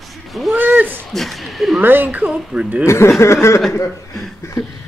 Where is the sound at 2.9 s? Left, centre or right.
Left.